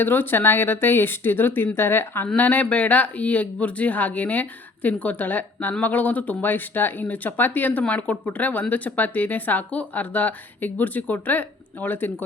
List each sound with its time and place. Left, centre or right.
0.0 s speech: left
2.2 s speech: left